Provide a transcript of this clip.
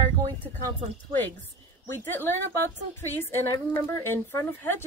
Are going to count some twigs. We did learn about some trees, and I remember in front of hedges.